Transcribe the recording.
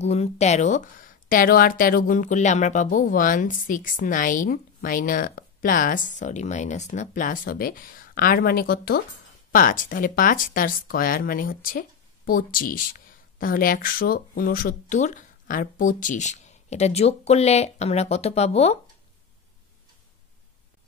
গুণ 13, 13 আর 13 গুণ করলে আমরা পাবো 169 minus plus, sorry minus না প্লাস হবে, আর মানে কত 5, তাহলে 5 তার স্কয়ার মানে হচ্ছে 25, তাহলে 169 আর 25 এটা যোগ করলে আমরা কত পাবো?